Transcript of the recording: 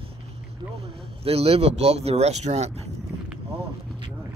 They live above the restaurant. Oh, nice.